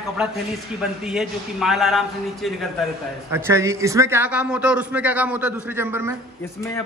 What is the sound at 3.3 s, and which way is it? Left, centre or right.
A man's voice, centre.